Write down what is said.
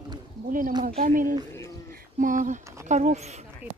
Buli ng mga gamil, mga karuf.